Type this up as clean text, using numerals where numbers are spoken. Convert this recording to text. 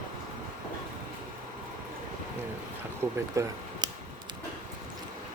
นี่สาคูใบเตย